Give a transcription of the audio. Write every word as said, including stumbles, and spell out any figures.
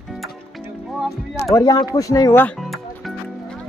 और यहाँ कुछ नहीं हुआ।